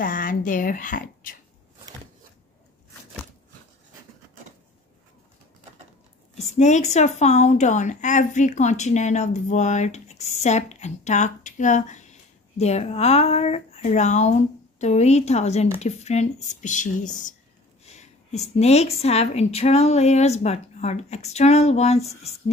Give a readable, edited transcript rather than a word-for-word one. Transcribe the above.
Than their head. Snakes are found on every continent of the world except Antarctica. There are around 3,000 different species. Snakes have internal layers but not external ones.